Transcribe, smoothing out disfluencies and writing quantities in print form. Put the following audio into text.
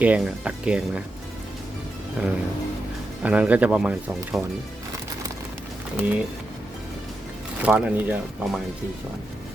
กงอะตักแกงนะ อันนั้นก็จะประมาณ2ช้อน อันนี้ ช้อนอันนี้จะประมาณ4ช้อน